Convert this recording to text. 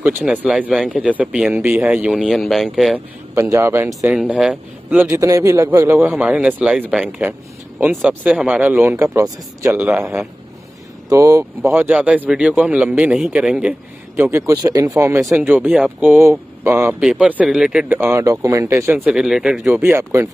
कुछ nationalise bank है जैसे PNB है, यूनियन बैंक है, पंजाब एंड सिंध है, मतलब जितने भी लगभग लगभग हमारे नेशनलाइज बैंक है उन सबसे हमारा लोन का प्रोसेस चल रहा है। तो बहुत ज़्यादा इस वीडियो को हम लंबी नहीं करेंगे क्योंकि कुछ इन्फॉर्मेशन जो भी आपको पेपर से रिलेटेड, डॉक्यूमेंटेशन से रिलेटेड जो भी आपको।